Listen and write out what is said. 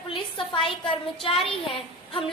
Police सफाई कर्मचारी हैं। हम।